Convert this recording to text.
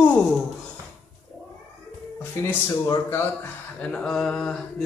I finished the workout and.